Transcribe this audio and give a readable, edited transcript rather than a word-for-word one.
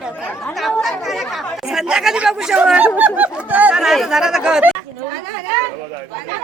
संध्याकाळी बघू शकतो.